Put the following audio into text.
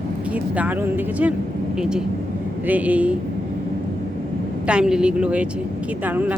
কি দারুণ দেখেছেন, এই যে এই টাইম লিলিগুলো হয়েছে, কি দারুণ।